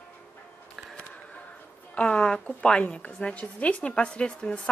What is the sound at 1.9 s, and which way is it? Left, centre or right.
A woman's voice, centre.